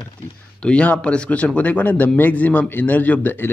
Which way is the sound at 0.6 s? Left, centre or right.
Centre.